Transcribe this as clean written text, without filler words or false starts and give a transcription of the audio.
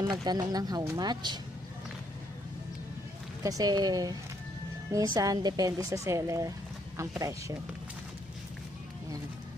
Magtanong ng how much. Kasi minsan depende sa seller ang presyo. Ayan.